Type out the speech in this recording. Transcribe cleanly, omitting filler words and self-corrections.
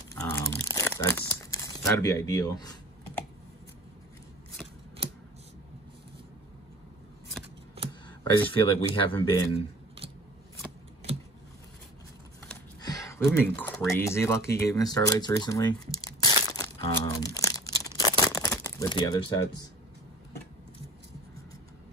That'd be ideal. I just feel like we haven't been crazy lucky getting the Starlights recently. With the other sets.